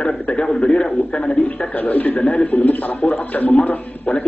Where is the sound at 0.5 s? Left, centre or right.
Left.